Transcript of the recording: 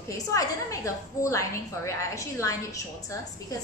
Okay, so I didn't make the full lining for it. I actually lined it shorter because